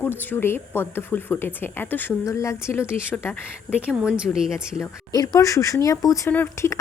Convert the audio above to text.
জুড়ে পদ্মফুল ফুটেছে। এত সুন্দর লাগছিল দৃশ্যটা, দেখে মন জুড়িয়ে গেছিল। এরপর শুশুনিয়া পৌঁছানোর ঠিক